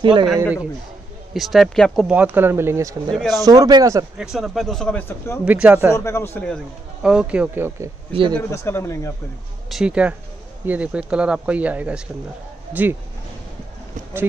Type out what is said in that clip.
नहीं लगेगा। ये देखिए इस टाइप के आपको बहुत कलर मिलेंगे इसके अंदर। 100 रुपये का सर, 190 200 का बेच सकते हो, बिक जाता है। 100 रुपये का मुझसे ले जाएंगे। Okay okay okay, ये देखो 10 कलर मिलेंगे आपको। ठीक है, ये देखो एक कलर आपका ये आएगा इसके अंदर जी। ठीक।